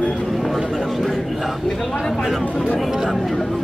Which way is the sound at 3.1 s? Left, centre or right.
Centre.